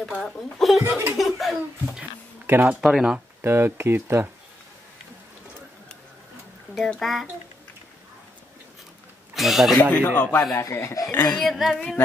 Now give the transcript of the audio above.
ကဲနီၤ တီၢ်တဂ့ၤနီၤ တၢ ခံ သၢ. ဒီးပၢ် သးပ့ၤနီၣ်လံ. ပၢ်ဒၣ်ခဲ.